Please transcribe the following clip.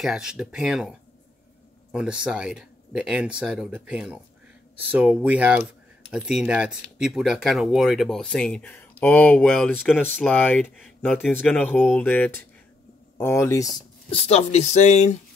catch the panel on the side, the end side of the panel. So we have a thing that people that are kind of worried about saying, oh, well, it's gonna slide, nothing's gonna hold it, all this stuff they're saying.